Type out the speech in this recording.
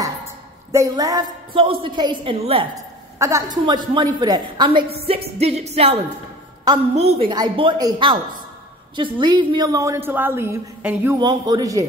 They laughed, closed the case, and left. I got too much money for that. I make 6-digit salary. I'm moving. I bought a house. Just leave me alone until I leave, and you won't go to jail.